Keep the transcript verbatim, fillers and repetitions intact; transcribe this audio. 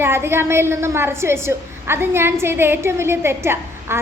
രാധികാമ്മയിൽ നിന്നും മറച്ചു വെച്ചു. അത് ഞാൻ ചെയ്ത ഏറ്റവും വലിയ തെറ്റാ.